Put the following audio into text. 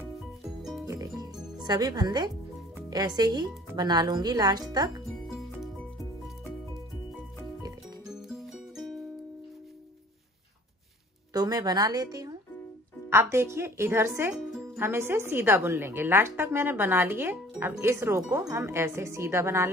ये देखिए सभी फंदे ऐसे ही बना लूंगी लास्ट तक। ये देखिए तो मैं बना लेती हूँ। अब देखिए इधर से हम इसे सीधा बुन लेंगे। लास्ट तक मैंने बना लिए। अब इस रो को हम ऐसे सीधा बना लेंगे।